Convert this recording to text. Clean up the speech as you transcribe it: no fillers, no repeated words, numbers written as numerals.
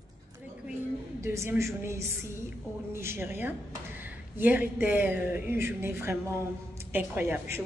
Les Queens, deuxième journée ici au Nigeria. Hier était une journée vraiment incroyable. Je